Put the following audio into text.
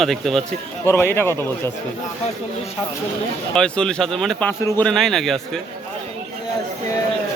দেখতে পাচ্ছি। বড় ভাই, এটা কত বলছে আজকে? 46, 47। 46 হাজার, মানে 5-এর উপরে নাই নাকি আজকে?